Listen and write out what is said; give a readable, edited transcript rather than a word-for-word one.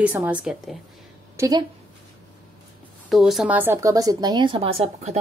समास कहते हैं। ठीक है, तो समास आपका बस इतना ही है, समास आपका खत्म।